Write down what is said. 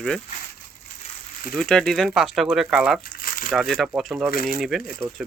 দুইটা ডিজাইন, পাঁচটা করে কালার, যা যেটা পছন্দ হবে নিয়ে নেবেন। এটা হচ্ছে।